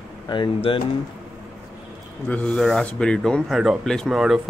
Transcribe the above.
And then this is the Raspberry Dome. I had placed my order